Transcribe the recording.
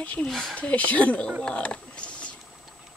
Sinn airson an latha.